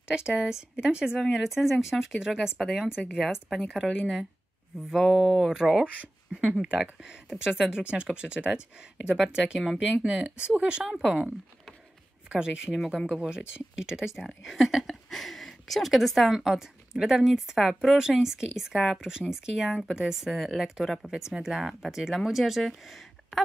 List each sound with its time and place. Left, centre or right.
0.1 s speech: centre
5.9 s speech: centre
12.3 s speech: centre